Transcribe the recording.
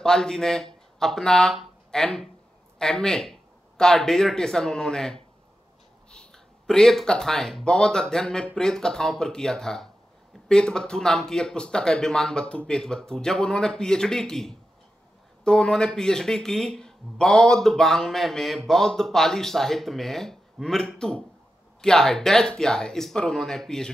पाल जी ने अपना MA का डिजर्टेशन उन्होंने प्रेत कथाएं, बौद्ध अध्ययन में प्रेत कथाओं पर किया था। पेत बत्थु नाम की एक पुस्तक है, विमान बत्थु पेत बत्थु। जब उन्होंने PhD की तो उन्होंने PhD की बौद्ध वांग्मय में, बौद्ध पाली साहित्य में मृत्यु क्या है, डेथ क्या है, इस पर उन्होंने PhD।